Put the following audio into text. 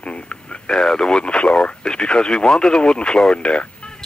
The wooden floor is because we wanted a wooden floor in there.